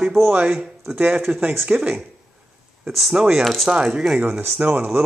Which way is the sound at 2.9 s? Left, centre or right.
Centre.